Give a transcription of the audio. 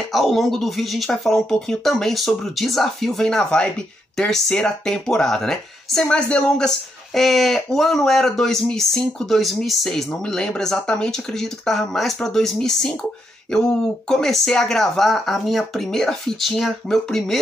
Ao longo do vídeo a gente vai falar um pouquinho também sobre o Desafio Vem na Vibe, terceira temporada, né? Sem mais delongas, o ano era 2005, 2006, não me lembro exatamente, acredito que estava mais para 2005. Eu comecei a gravar a minha primeira fitinha, meu primeiro